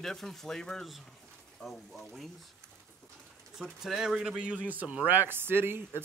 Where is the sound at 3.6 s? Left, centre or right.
Centre.